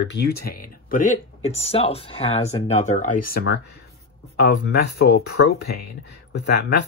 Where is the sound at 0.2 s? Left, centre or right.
Left.